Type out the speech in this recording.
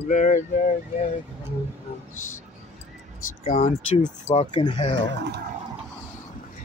Very, very, very fine house. It's gone to fucking hell.